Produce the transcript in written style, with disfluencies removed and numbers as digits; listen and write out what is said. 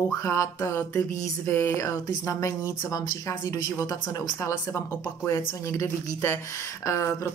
Ty výzvy, ty znamení, co vám přichází do života, co neustále se vám opakuje, co někde vidíte.